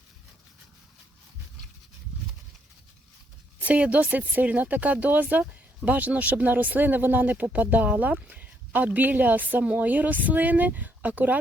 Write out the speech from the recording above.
Це є досить сильна така доза. Бажано, щоб на рослини вона не попадала, а біля самої рослини акуратно.